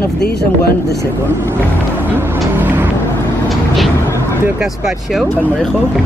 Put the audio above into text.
Of this and one the second. De gazpacho. Salmorejo.